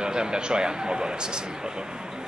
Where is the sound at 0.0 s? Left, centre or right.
Right.